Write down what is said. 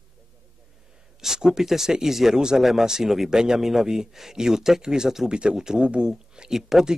Skupite se iz Jeruzalema, sinovi Benjaminovi, i u Tekvi zatrubite u trubu i podignite.